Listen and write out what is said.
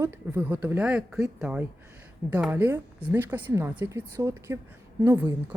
Виготовляє Китай. Далі знижка 17%, новинка.